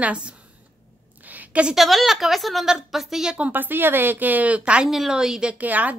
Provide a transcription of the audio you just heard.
Que si te duele la cabeza, no andar pastilla con pastilla de que Tylenol y de que